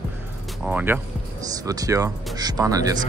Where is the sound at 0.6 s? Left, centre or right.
Centre.